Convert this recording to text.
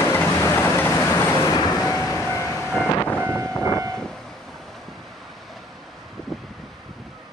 (no speech)